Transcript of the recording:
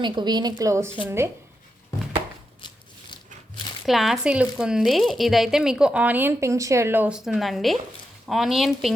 మీకు వీనెక్లో వస్తుంది. Classy look ఉంది. ఇదైతే మీకు ఆనియన్ పింక్ షేడ్లో వస్తుందండి. Onion pink.